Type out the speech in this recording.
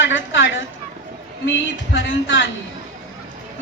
काढत काढत मी इथपर्यंत आली.